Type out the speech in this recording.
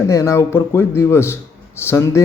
અને એના ઉપર કોઈ દિવસ સંદેહ.